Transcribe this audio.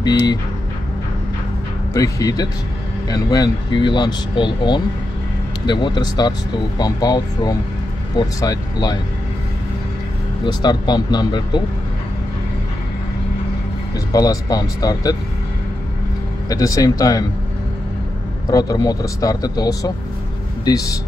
Be preheated, and when UV lamps all on, the water starts to pump out from port side line. We'll start pump number 2. This ballast pump started. At the same time, rotor motor started also. This